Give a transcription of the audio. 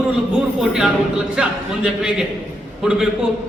3 ಕೋಟಿ 60 ಲಕ್ಷ ಒಂದು ಎಕರೆಗೆ ಕೊಡಬೇಕು.